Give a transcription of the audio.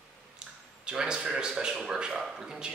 Join us for our special workshop. Ryogenji